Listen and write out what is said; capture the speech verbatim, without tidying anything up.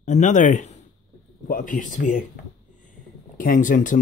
Another, what appears to be a Kensington.